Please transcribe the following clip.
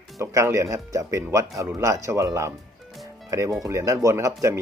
ตรงกลางเหรียญครับจะเป็นวัดอรุณราชวราราม ภายในวงกลมเหรียญด้านบนนะครับจะมี